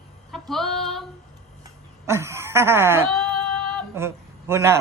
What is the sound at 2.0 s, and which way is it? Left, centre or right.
A man's voice, centre.